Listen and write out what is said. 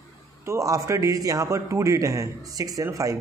तो after digit यहाँ पर 2 डिजिट हैं, 6 एंड 5।